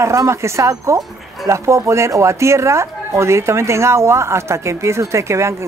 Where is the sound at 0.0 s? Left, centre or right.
Right.